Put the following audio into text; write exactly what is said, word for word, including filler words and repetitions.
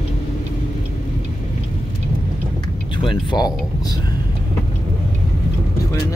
Twin Falls. Twin